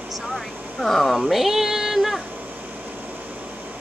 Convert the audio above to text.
Sorry. Oh, man.